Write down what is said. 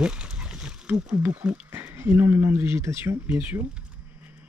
Beaucoup, beaucoup, énormément de végétation, bien sûr.